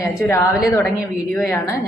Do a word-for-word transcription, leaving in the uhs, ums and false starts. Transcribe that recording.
വിചാരിച്ചു. രാവിലെ തുടങ്ങിയ വീഡിയോയാണ്.